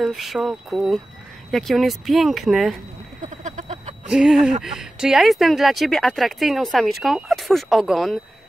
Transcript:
Jestem w szoku. Jaki on jest piękny. Czy ja jestem dla ciebie atrakcyjną samiczką? Otwórz ogon.